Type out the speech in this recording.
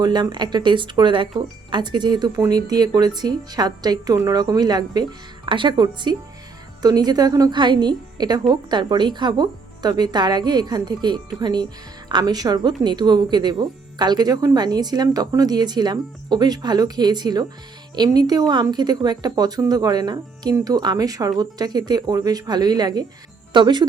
বললাম একটা টেস্ট করে দেখো, আজকে যেহেতু পনির দিয়ে করেছি স্বাদটা একটু অন্যরকমই লাগবে আশা করছি। তো নিজে তো এখনও খাইনি, এটা হোক তারপরেই খাবো। তবে তার আগে এখান থেকে একটুখানি আমের শরবত নেতুবাবুকে দেবো। কালকে যখন বানিয়েছিলাম তখনও দিয়েছিলাম, ও বেশ ভালো খেয়েছিল। এমনিতে ও আম খেতে খুব একটা পছন্দ করে না, কিন্তু আমের শরবতটা খেতে ওর বেশ ভালোই লাগে। তবে শুধু